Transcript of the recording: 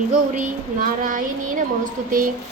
गौरी नारायणी नमोस्तुते.